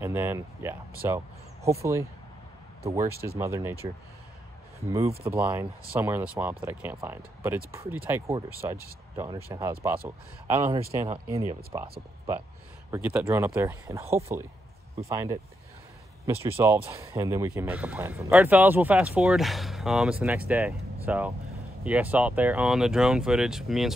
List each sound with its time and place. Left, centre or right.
0.0 s a man's voice: centre
3.1 s speech: right
3.3 s a man's voice: centre
4.8 s a man's voice: centre
12.9 s a man's voice: centre
16.4 s a man's voice: centre